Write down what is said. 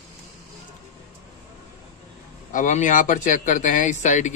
अब हम यहाँ पर चेक करते हैं इस साइड।